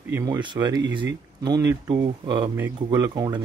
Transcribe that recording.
Imo, it's very easy, no need to make Google account.